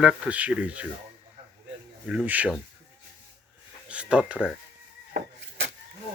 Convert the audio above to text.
셀렉트 시리즈, 일루션, 스타트렉.